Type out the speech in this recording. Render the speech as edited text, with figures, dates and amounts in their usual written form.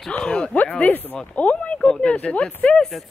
What's this? Oh my goodness, what's this?